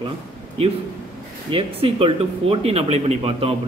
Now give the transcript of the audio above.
If x equal to 14 apply பண்ணி பார்த்தோம்.